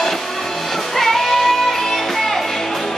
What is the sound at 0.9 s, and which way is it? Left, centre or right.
Music, centre.